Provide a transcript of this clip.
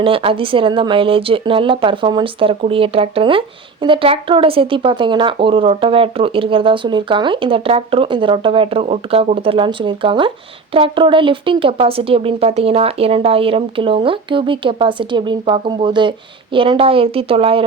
அதிசிறந்த mileage, நல்ல performance தரக்கூடிய டிராக்டருங்க. இந்த டிராக்டரோட சேர்த்தி பார்த்தீங்கன்னா ஒரு ரொட்டவேட்டரும் இருக்கிறதா சொல்லியிருக்காங்க. இந்த டிராக்டரும் இந்த ரொட்டவேட்டரும் ஒட்டுக்காக கொடுத்துடலான்னு சொல்லியிருக்காங்க. டிராக்டரோட லிஃப்டிங் கெப்பாசிட்டி அப்படின்னு பார்த்தீங்கன்னா 2000 கிலோங்க. கியூபிக் கெப்பாசிட்டி அப்படின்னு பார்க்கும்போது 2900.